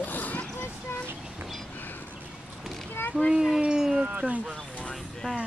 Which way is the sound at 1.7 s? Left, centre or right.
Left.